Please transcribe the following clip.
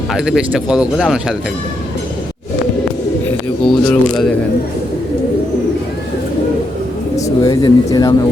আর পেজটা ফলো করে আমার সাথে থাকবে। এই যে কবুতরগুলো দেখেন, এই যে নিচে নামে।